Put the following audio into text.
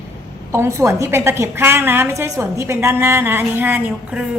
ตรงส่วนที่เป็นตะเข็บข้างนะ ไม่ใช่ส่วนที่เป็นด้านหน้านะ อันนี้ 5 นิ้วครึ่ง